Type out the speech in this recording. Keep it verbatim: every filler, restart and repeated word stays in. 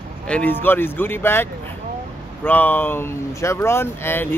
And he's got his goodie bag from Chevron and he.